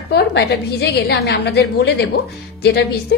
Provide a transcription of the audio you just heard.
পর বা এটা ভিজে গেলে আমি আপনাদের বলে দেব যে এটা ভিজতে।